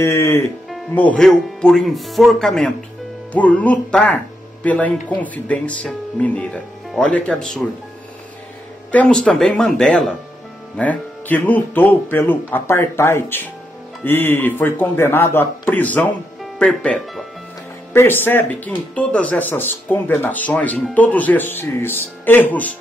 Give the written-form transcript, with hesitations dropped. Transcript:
Morreu por enforcamento, por lutar pela Inconfidência Mineira. Olha que absurdo. Temos também Mandela, né, que lutou pelo apartheid e foi condenado à prisão perpétua. Percebe que em todas essas condenações, em todos esses erros